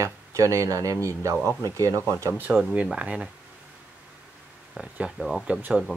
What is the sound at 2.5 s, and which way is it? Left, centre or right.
Speech, right.